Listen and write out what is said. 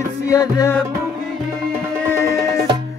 Sya d abukyis.